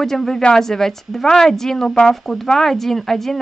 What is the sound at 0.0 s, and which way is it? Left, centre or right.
Speech, centre.